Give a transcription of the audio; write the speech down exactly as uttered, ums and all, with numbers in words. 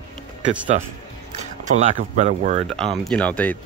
Good stuff. For lack of a better word, um, you know, they.